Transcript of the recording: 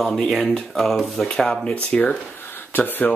On the end of the cabinets here to fill.